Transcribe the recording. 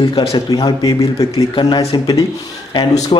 कर सकते हो। यहाँ पे बिल पे क्लिक करना है सिंपली। एंड उसके